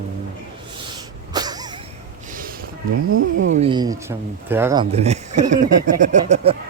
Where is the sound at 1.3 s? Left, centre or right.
Centre.